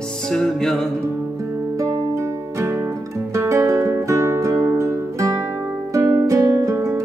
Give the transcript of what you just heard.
했으면.